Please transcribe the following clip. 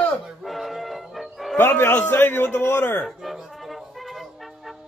Papi, I'll save you with the water. You're gonna have to go to a hotel.